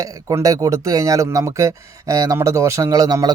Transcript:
കൊണ്ട് കൊടുത്തു കഴിഞ്ഞാലും നമുക്ക് നമ്മുടെ ദോഷങ്ങൾ നമ്മളെ